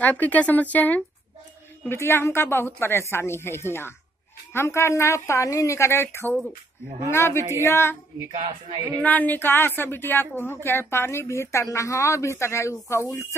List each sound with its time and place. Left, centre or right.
0.0 s speech: left
1.9 s a woman's voice: left
9.0 s a woman's voice: left